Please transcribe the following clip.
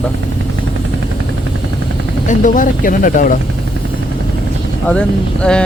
എന്തോ വരയ്ക്കണുണ്ട് കേട്ടോ അവിടെ. അത്.